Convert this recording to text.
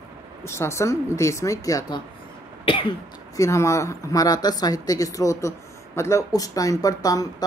शासन देश में किया था। फिर हमारा आता है साहित्य के स्रोत, मतलब उस टाइम पर।